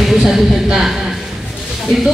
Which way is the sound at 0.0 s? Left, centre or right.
Centre.